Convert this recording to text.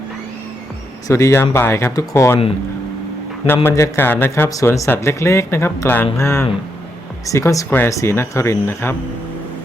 สวัสดียามบ่ายครับทุกคน นำบรรยากาศนะครับสวนสัตว์เล็กๆนะครับ กลางห้าง ซีคอนสแควร์ศรีนครินทร์นะครับ